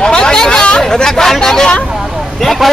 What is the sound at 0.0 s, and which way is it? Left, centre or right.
Chatter, centre.